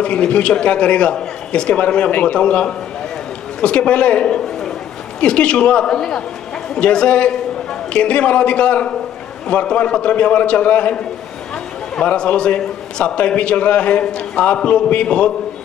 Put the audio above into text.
Future क्या करेगा, इसके बारे में आपको बताऊंगा। उसके पहले इसकी शुरुआत, जैसे केंद्रीय मानवाधिकार वर्तमान पत्र भी हमारा चल रहा है 12 सालों से, साप्ताहिक भी चल रहा है। आप लोग भी बहुत।